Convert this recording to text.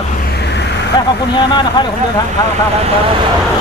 ขอบคุณเฮียมากนะครับเดี๋ยวผมเดินทางครับครับครับ